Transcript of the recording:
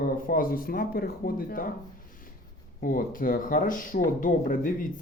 Фазу сна переходить, так? От, хорошо, добре, дивіться.